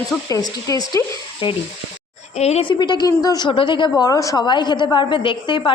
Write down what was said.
Soup tasty tasty ready. এই রেসিপিটা কিন্তু ছোটো থেকে বড় সবাই খেতে পারবে, দেখতেই।